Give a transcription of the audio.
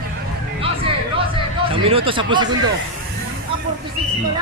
1 minuto, 10 segundo.